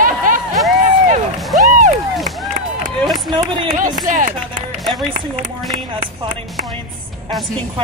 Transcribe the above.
It was nobody against each other. Every single morning, us plotting points, asking questions.